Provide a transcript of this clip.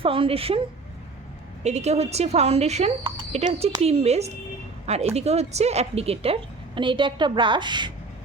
Foundation, এদিকে হচ্ছে foundation, এটা হচ্ছে ক্রিম বেসড, আর এদিকে হচ্ছে অ্যাপ্লিকেটার, মানে এটা একটা ব্রাশ।